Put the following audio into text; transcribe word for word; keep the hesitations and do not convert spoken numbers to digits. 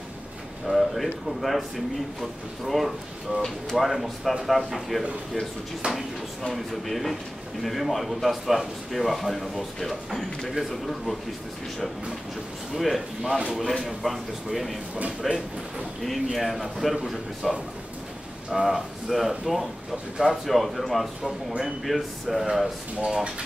Redko kdaj se mi kot Petrol ukvarjamo s startupi, kjer, kjer so čisto neki osnovni zadevi in ne vemo, ali bo ta stvar uspela ali ne bo uspela. Zdaj gre za družbo, ki ste slišali, že posluje, ima dovoljenje od Banke Slovenije in tako naprej in je na trgu že prisotna. Z to aplikacijo oziroma s vstopom v mBills smo.